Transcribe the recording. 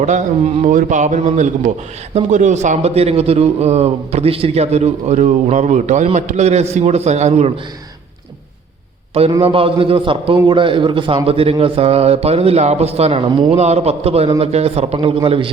അവിടെ ഒരു പാപൻ വന്ന് നിൽക്കുമ്പോൾ നമുക്കൊരു സാമ്പത്തിക രംഗത്തൊരു പ്രതീക്ഷിച്ചിരിക്കാത്തൊരു ഉണർവ് കിട്ടും. അതിന് മറ്റുള്ള ഗ്രഹസ്ഥിയും കൂടെ അനുകൂലമാണ്. 11-ാം ഭാവത്തിൽ നിൽക്കുന്ന സർപ്പവും കൂടെ ഇവർക്ക് സാമ്പത്തിക രംഗ 11 ലാഭസ്ഥാനാണ്. 3, 6, 10, 11 സർപ്പങ്ങൾക്ക് നല്ല.